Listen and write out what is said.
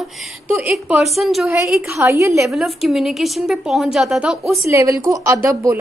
तो एक पर्सन जो है एक higher level of communication पे पहुंच जाता था, उस लेवल को अदब बोला।